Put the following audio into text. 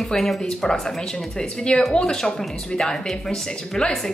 For any of these products I mentioned in today's video, all the shopping links will be down in the information section below, so